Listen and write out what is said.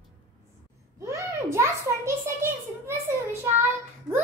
Just 20 seconds. Impressive, Vishal. Good.